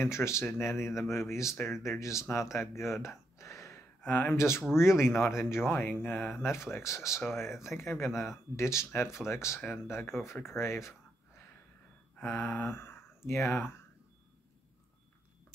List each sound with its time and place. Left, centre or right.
0.0 s speech: left
3.3 s gasp: left
4.0 s speech: left
4.4 s speech: left
8.1 s speech: centre
8.5 s speech: left
12.3 s a sound: left
12.6 s speech: left